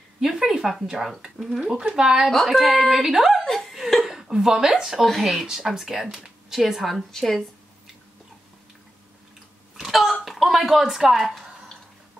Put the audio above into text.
You're pretty fucking drunk. Mm-hmm. Awkward vibes. Awkward. Okay, moving on. Vomit or peach? I'm scared. Cheers, hun. Cheers. Oh my god, Sky.